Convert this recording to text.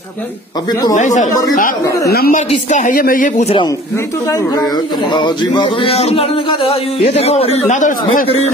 अभी तुम्हारा नहीं सर, आप नंबर किसका है ये मैं ये पूछ रहा हूँ। नहीं तो टाइम खराब नहीं। बड़ा अजीब आदमी यार। ये देखो ना तो। मैं तेरी।